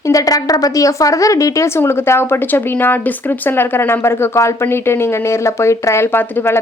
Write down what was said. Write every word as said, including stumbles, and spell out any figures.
இந்த டிராக்டரை பற்றிய ஃபர்தர் டீட்டெயில்ஸ் உங்களுக்கு தேவைப்பட்டுச்சு அப்படின்னா டிஸ்கிரிப்ஷனில் இருக்கிற நம்பருக்கு கால் பண்ணிவிட்டு நீங்கள் நேரில் போய் ட்ரையல் பார்த்துட்டு விலை.